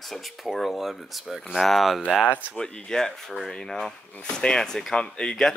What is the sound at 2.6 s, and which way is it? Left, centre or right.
Speech, centre.